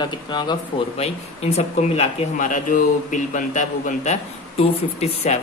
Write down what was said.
कितना होगा 4y। इन सबको मिला के हमारा जो बिल बनता है वो बनता है 257।